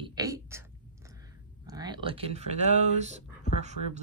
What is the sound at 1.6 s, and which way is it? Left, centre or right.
Speech, centre.